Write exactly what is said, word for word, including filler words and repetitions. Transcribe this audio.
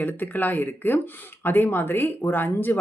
எழுத்துக்களாக இருக்குது. அதே மாதிரி ஒரு அஞ்சு.